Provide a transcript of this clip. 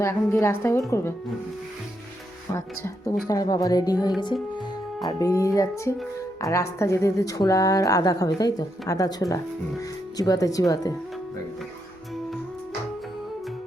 তো এখন গিয়ে রাস্তায় ওয়েট করবে? আচ্ছা, তো মুস্কানের বাবা রেডি হয়ে গেছে আর বেরিয়ে যাচ্ছে। আর রাস্তা যেতে যেতে ছোলা আর আদা খাবে, তাই তো? আদা ছোলা চিবাতে চিবাতে। একদম।